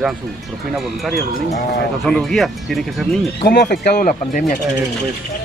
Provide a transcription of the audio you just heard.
Dan su propina voluntaria a los niños. Esos son los guías, tienen que ser niños. ¿Cómo ha afectado la pandemia aquí? Pues,